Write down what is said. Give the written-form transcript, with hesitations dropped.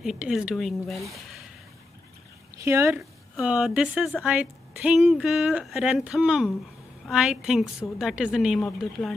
It is doing well. Here, this is, I think, Eranthemum. I think so. That is the name of the plant.